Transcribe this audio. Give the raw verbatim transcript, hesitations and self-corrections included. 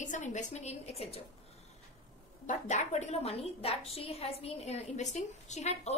Some investment in Accenture. But that particular money that she has been uh, investing, she had earned.